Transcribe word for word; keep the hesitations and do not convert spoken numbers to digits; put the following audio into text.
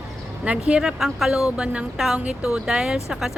Naghirap ang kalooban ng taong ito dahil sa